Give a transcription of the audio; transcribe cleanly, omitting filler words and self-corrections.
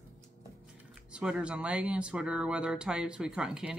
Sweaters and leggings, sweater weather types, sweet cotton candy.